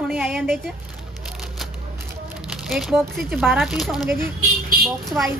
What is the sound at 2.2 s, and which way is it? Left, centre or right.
Speech, centre.